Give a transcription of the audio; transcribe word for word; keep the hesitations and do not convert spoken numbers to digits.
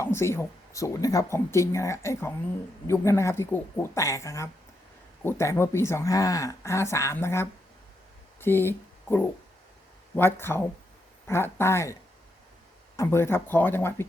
องสี่หกศูนย์นะครับ ของจริงนะไอของยุคนั้นนะครับ ที่กูกูแตกนะครับ กูแตกเมื่อปีสองห้าห้าสามนะครับ ที่กรุ วัดเขาพระใต้ อำเภอทับคล้อจังหวัดพิ